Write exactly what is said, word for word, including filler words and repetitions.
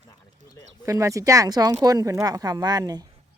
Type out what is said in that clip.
เพิ่นว่าสิจ้างสองคนเพิ่นว่าคำว่านนี่